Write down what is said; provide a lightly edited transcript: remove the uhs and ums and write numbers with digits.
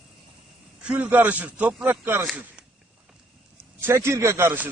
Kül karışır, toprak karışır. Çekirge karışır.